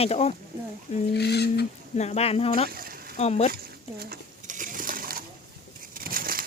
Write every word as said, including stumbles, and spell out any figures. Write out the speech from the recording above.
ก็อ้อม เลย อืมหน้าบ้านเฮาเนาะอ้อมเบิด เลย